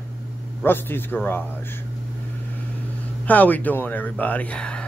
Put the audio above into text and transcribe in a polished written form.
Rusty's Garage. How we doing, everybody?